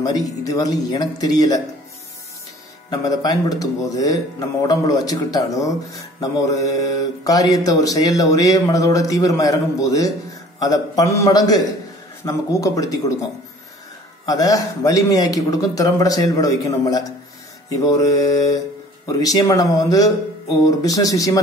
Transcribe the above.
மாதிரி இதுவரையிலும் எனக்கு தெரியலை. நம்ம இதை பயன்படுத்தும் போது நம்ம உடம்புல வச்சுக்கிட்டாலும் நம்ம ஒரு காரியத்தை ஒரு செயலில் ஒரே மனதோட தீவிரமாக இறங்கும் போது அதை பன்மடங்கு நமக்கு ஊக்கப்படுத்தி கொடுக்கும், அதை வலிமையாக்கி கொடுக்கும், திறம்பட செயல்பட வைக்கும் நம்மளை. இப்போ ஒரு விஷயமா நம்ம வந்து ஒரு பிஸ்னஸ் விஷயமா.